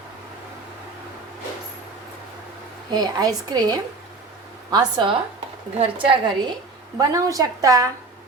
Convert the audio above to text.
हे आईस्क्रीम असं घरच्या घरी बनवू शकता.